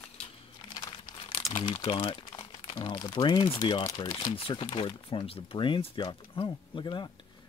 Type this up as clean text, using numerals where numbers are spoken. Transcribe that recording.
We've got, well, the brains of the operation, the circuit board that forms the brains of the operation. Oh, look at that.